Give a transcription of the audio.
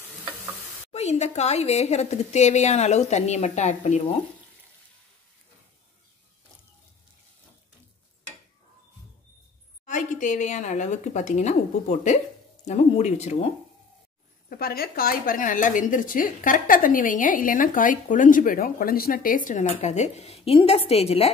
இப்போ இந்த காய் வேகிறதுக்கு தேவையான அளவு தண்ணியை மட்டும் ஆட் பண்ணிடுவோம். காய்க்கு தேவையான அளவுக்கு பார்த்தீங்கன்னா உப்பு போட்டு நம்ம மூடி வச்சுருவோம். இப்போ பாருங்கள், காய் பாருங்கள் நல்லா வெந்துருச்சு. கரெக்டாக தண்ணி வைங்க, இல்லைன்னா காய் குழஞ்சு போயிடும். குழஞ்சிச்சுன்னா டேஸ்ட் நல்லா இருக்காது. இந்த ஸ்டேஜில்